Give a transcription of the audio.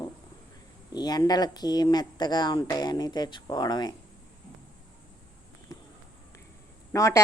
ఎండలకి మెత్తగా ఉంటాయని తెచ్చుకోవడమే. 100.